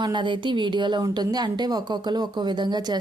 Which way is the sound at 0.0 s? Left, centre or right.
Right.